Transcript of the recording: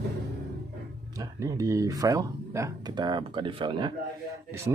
Nah, ini di file ya, kita buka di filenya. Di sini.